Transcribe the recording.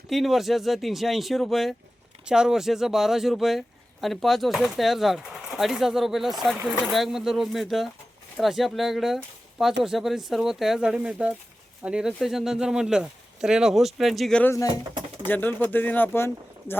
3 वर्षाचं 380 रुपये, 4 वर्षाचं 1200 रुपये आणि 5 वर्षाचं तयार झाड 2500 रुपयाला 60 किलोच्या बॅगमधलं रोप मिळतं. तर असे आपल्याकडं 5 वर्षापर्यंत सर्व तयार झाडं मिळतात. आणि रक्तचंदन जर म्हटलं तर याला होस्ट प्लॅनची गरज नाही. जनरल पद्धतीनं आपण झाड.